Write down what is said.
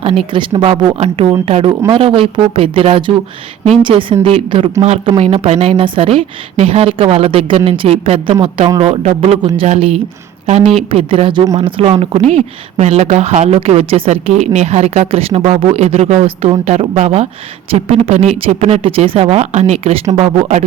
అని కృష్ణబాబు అంటూ ఉంటాడు. మరోవైపు పెద్దిరాజు, నేను చేసింది దుర్మార్గమైన పనైనా సరే నిహారిక వాళ్ళ దగ్గర నుంచి పెద్ద మొత్తంలో డబ్బులు గుంజాలి అని పెద్దిరాజు మనసులో అనుకుని మెల్లగా హాల్లోకి వచ్చేసరికి నిహారిక కృష్ణబాబు ఎదురుగా వస్తూ ఉంటారు. బావా, చెప్పిన పని చెప్పినట్టు చేశావా అని కృష్ణబాబు.